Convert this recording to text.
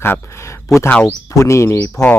ครับ ผู้เฒ่าผู้นี้นี่พ่